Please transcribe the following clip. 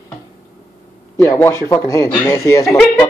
Yeah, wash your fucking hands, you nasty ass motherfucker.